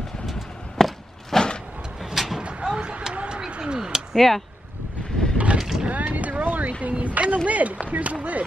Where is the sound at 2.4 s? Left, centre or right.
Right.